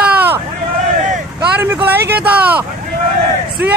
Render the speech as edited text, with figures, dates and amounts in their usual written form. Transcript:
కార్మికుల ఐక్యత.